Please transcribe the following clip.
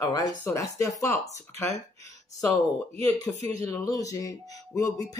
All right, so that's their fault, okay? So, yeah, confusion and illusion. We'll be